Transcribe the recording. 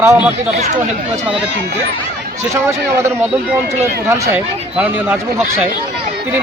তারাও আমাকে যথেষ্ট হেল্প করেছেন আমাদের টিমকে। সে সঙ্গে সঙ্গে আমাদের মদনপুর অঞ্চলের প্রধান সাহেব মাননীয় নাজমুল হক সাহেব, তিনি।